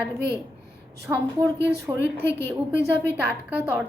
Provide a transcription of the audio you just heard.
কাটবে। সম্পর্কের শরীর থেকে উপে যাবে টাটকা।